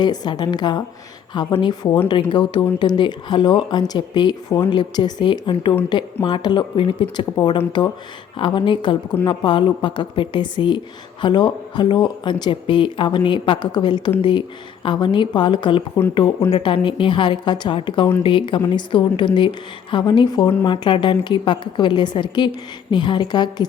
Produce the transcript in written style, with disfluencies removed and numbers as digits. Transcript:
సడన్గా అవని phone ring అవుతూ ఉంటుంది. హలో అని చెప్పి ఫోన్ లిఫ్ట్ చేసి అంటూ ఉంటే మాటలు వినిపించకపోవడంతో అవని కలుపుకున్న పాలు పక్కకు పెట్టేసి హలో హలో అని చెప్పి అవని పక్కకు వెళ్తుంది. అవని పాలు కలుపుకుంటూ ఉండటాన్ని నిహారిక చాటుగా ఉండి గమనిస్తూ ఉంటుంది. అవని ఫోన్ మాట్లాడడానికి పక్కకు వెళ్ళేసరికి నిహారిక.